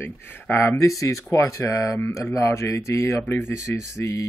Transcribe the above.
This is quite a large LED. I believe this is the